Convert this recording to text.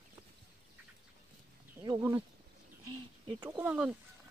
요거는 이 조그만 건.